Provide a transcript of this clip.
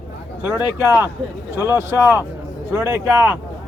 16 টাকা, 1600, 16 টাকা।